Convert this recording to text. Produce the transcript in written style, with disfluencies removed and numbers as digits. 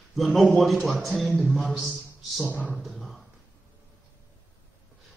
You are not worthy to attend the marriage supper of the Lamb.